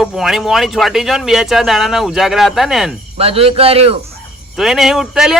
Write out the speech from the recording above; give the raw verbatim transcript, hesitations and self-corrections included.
પોણી બોણી છોટી જો ને, બે ચાર દાણાના ઉજાગરા હતા ને એને. બધુંય કર્યું. તો એ નહીં ઉઠતા લે.